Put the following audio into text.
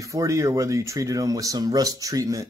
40 or whether you treated them with some rust treatment.